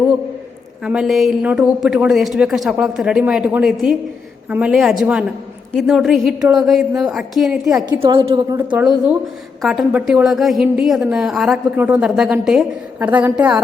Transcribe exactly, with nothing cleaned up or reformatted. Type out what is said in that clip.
ಆಮೇಲೆ ಇಲ್ಲಿ ನೋಡ್ರಿ, ಉಪ್ಪು ಇಟ್ಕೊಂಡಿದ್ದು ಎಷ್ಟು ಬೇಕಷ್ಟು ಹಾಕೊಳಕ್ಕೆ ರೆಡಿ ಮಾಡಿ ಇಟ್ಕೊಂಡೈತಿ. ಆಮೇಲೆ ಅಜ್ವಾನ್. ಇದು ನೋಡ್ರಿ, ಹಿಟ್ಟೊಳಗೆ ಇದನ್ನ ಅಕ್ಕಿ ಏನೈತಿ, ಅಕ್ಕಿ ತೊಳೆದು ಇಟ್ಕೋಬೇಕು ನೋಡ್ರಿ. ತೊಳೆದು ಕಾಟನ್ ಬಟ್ಟೆ ಒಳಗೆ ಹಿಂಡಿ ಅದನ್ನು ಆರಾಕ್ಬೇಕು ನೋಡ್ರಿ ಒಂದು ಅರ್ಧ ಗಂಟೆ. ಅರ್ಧ ಗಂಟೆ.